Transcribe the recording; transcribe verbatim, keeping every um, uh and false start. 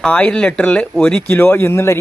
ആയിരം ലിറ്ററിൽ ഒരു കിലോ എന്നുള്ള.